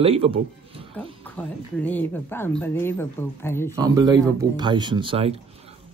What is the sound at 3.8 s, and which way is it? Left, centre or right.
A man's voice, centre.